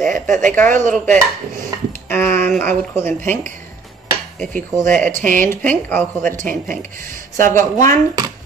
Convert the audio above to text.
But they go a little bit, I would call them pink. If you call that a tanned pink, I'll call that a tan pink. So I've got one.